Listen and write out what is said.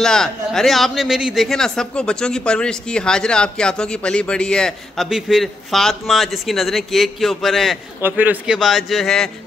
अरे आपने मेरी देखे ना, सबको बच्चों की परवरिश की, हाजरा आपके हाथों की पली बड़ी है, अभी फिर फातिमा जिसकी नज़रें केक के ऊपर हैं, और फिर उसके बाद जो है।